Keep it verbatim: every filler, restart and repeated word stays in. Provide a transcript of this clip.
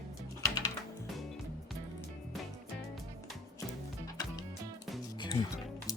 Okay.